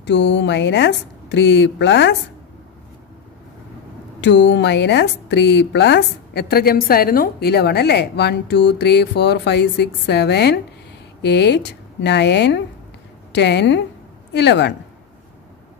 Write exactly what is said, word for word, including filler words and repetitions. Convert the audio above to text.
Two minus three plus two minus three plus എത്ര Gems ആയിരുന്നു? Eleven അല്ലേ? One two three four five six seven eight nine ten eleven.